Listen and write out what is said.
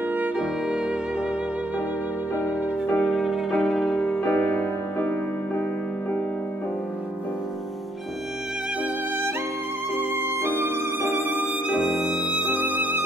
(no speech)